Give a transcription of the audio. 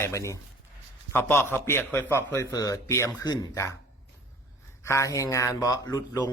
บัดนี้ ข้าวปอกข้าวเปียก ถ้วยฟอกถ้วยเฝอ เตรียมขึ้นจ้ะ ค่าแรงงานบ่ลดลง